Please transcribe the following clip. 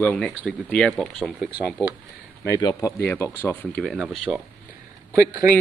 Well, next week with the airbox on, for example. Maybe I'll pop the airbox off and give it another shot. Quick clean.